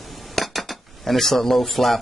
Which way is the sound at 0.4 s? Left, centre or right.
Centre.